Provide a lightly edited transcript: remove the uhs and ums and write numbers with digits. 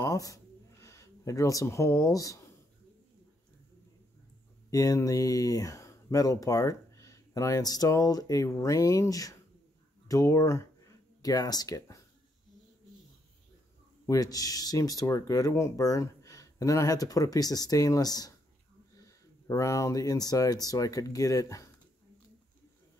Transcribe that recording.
Off. I drilled some holes in the metal part and I installed a range door gasket, which seems to work good. It won't burn. And then I had to put a piece of stainless around the inside so I could get it.